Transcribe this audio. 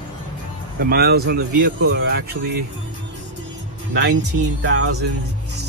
The miles on the vehicle are actually 19,000.